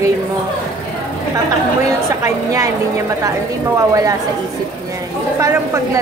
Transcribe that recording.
Mo. Tatak mo yun sa kanya, hindi mawawala sa isip niya. Yung parang.